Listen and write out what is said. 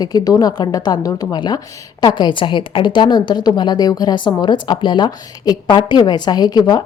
की 2 अखंड तांदूळ तुम्हाला टाकायचे आहेत आणि त्यानंतर तुम्हाला देवघरासमोरच आपल्याला एक पाट ठेवायचा आहे किंवा.